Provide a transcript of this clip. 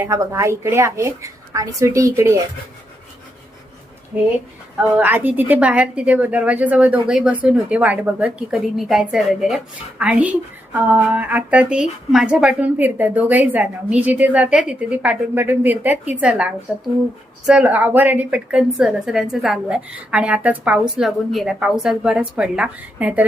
हा बघा, हा इकडे आहे आणि स्वीटी इकडे आहे. हे आधी तिथे बाहेर तिथे दरवाजाजवळ दोघंही बसून होते वाट बघत की कधी निघायचं वगैरे. आणि आता ती माझ्या पाठून फिरतात दोघंही जण. मी जिथे जाते तिथे ती पाठून पाठून फिरतात की चला आता तू चल, आवर आणि पटकन चल, असं त्यांचं चालू आहे. आणि आताच पाऊस लागून गेला, पाऊस आज बराच पडला, नाहीतर.